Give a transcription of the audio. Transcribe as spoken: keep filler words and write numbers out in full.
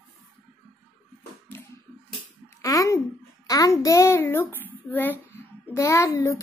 And and they look they are looking.